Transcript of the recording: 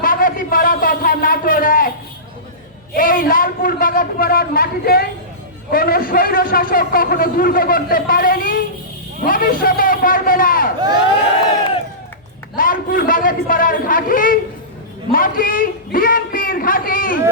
বাগাতিপাড়া তথা নাটোর এক। এই লালপুর বাগাতিপাড়ার মাটিতে কোন স্বৈর শাসক কখনো দুর্গ করতে পারেনি, ভবিষ্যতেও পারবে না। লালপুর বাগাতিপাড়ার ঘাঁটি মাটি বিএনপির ঘাঁটি।